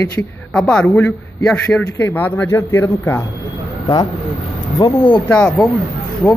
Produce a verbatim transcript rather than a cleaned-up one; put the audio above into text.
A barulho e a cheiro de queimado na dianteira do carro, tá? Vamos montar, vamos, vamos.